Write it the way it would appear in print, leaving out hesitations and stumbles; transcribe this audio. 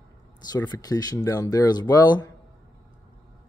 Certification down there as well.